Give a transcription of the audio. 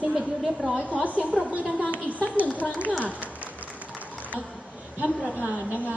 สิ้นเป็นที่เรียบร้อยขอเสียงปรบมือดังๆอีกสักหนึ่งครั้งค่ะ ท่านประธานนะคะ